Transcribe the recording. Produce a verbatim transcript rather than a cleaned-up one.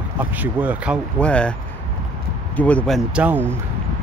Actually work out where you would have went down.